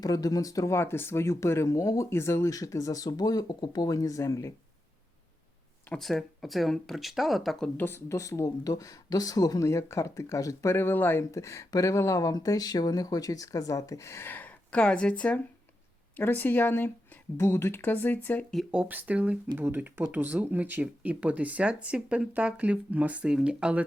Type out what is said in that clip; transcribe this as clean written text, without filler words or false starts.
Продемонструвати свою перемогу і залишити за собою окуповані землі. Оце я вам прочитала так от дословно, як карти кажуть, перевела вам те, що вони хочуть сказати. Казяться росіяни, будуть казитися, і обстріли будуть по тузу мечів, і по десятці пентаклів масивні. Але